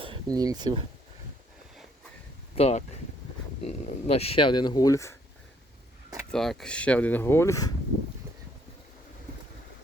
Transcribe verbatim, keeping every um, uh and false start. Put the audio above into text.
Німців. Так. На ще один гольф. Так, ще один гольф.